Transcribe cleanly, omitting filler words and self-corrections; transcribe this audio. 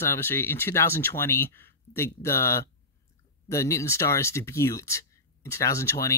In 2020, the Newton Stars debut in 2020.